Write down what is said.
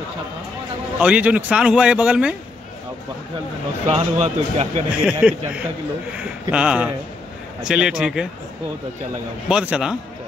अच्छा था। और ये जो नुकसान हुआ है बगल में? अब बगल में नुकसान हुआ तो क्या करेंगे यहाँ की जनता के लोग। हाँ, चलिए ठीक है, बहुत अच्छा लगा। बहुत अच्छा था।